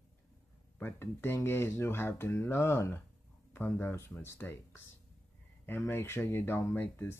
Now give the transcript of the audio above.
But the thing is, you have to learn from those mistakes and make sure you don't make the